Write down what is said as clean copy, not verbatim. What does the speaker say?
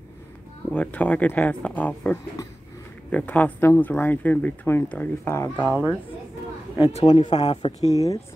What Target has to offer. Their costumes ranging between $35 and $25 for kids.